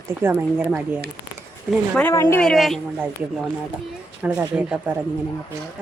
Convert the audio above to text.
ഒറ്റയ്ക്ക് പോകാൻ ഭയങ്കര മടിയാണ്. പിന്നെ മോനെ വണ്ടി വരുവേ. കൊണ്ടായിരിക്കും പോകുന്നത് കേട്ടോ. ഞങ്ങൾ കഥയൊക്കെ പറഞ്ഞിങ്ങനെ അങ്ങ് പോകും.